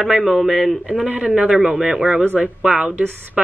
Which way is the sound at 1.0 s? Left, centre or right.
Right.